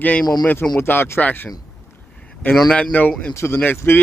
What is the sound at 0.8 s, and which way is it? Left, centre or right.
Speech, left.